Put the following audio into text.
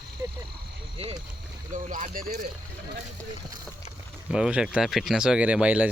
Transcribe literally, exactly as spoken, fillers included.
बघू शकता फिटनेस वगैरे बैलाची.